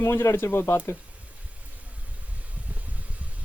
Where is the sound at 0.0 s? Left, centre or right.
Left.